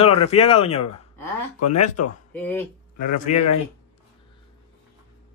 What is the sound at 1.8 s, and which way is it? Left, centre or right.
Speech, left.